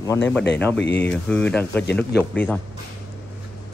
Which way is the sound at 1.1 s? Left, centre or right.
Centre.